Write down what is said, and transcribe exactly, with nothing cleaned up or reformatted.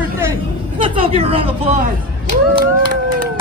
Birthday! Let's all give a round of applause.